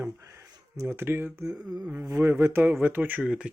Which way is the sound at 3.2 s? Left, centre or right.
Centre.